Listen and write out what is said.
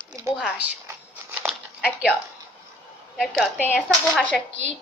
E borracha. Aqui, ó. Aqui, ó, tem essa borracha aqui.